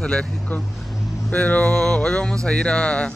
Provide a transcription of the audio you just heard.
Alérgico. Pero hoy vamos a ir a